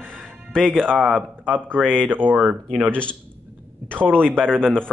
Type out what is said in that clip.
Big upgrade, or, you know, just totally better than the